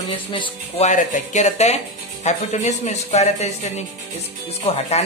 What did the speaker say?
में स्क्वायर रहता है। क्या रहता है? हाइपोटेन्यूज में स्क्वायर रहता है, इसलिए इसको हटाने।